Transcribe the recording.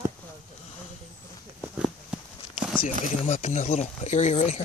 See, I'm picking them up in this little area right here.